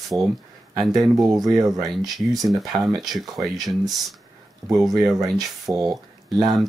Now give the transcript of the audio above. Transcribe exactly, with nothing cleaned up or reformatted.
Form, and then we'll rearrange using the parametric equations. We'll rearrange for lambda.